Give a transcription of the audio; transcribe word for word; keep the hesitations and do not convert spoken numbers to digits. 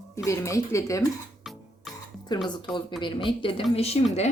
Biberimi ekledim. Kırmızı toz biberimi ekledim ve şimdi